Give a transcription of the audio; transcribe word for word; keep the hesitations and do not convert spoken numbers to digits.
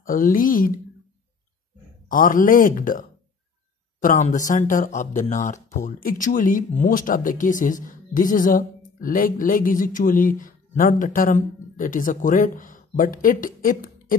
Lead or lagged from the center of the North Pole. Actually, most of the cases, this is a lag. Lag is actually not the term that is accurate, but it if, if.